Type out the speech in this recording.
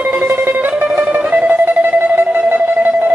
(no speech)